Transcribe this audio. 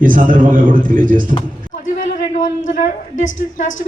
ఈ సందర్భంగా కూడా తెలియజేస్తున్నాం. 10,200 డస్ట్బిన్.